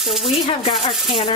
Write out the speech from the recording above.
So we have got our canner.